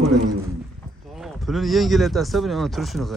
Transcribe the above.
Pulini yengil aytasizda buni, mana turishini.